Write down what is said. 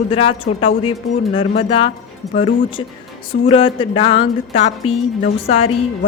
Vadodara, Chhota Udepur, Narmada, Bharuch, Surat, Dang, Tapi, Navsari.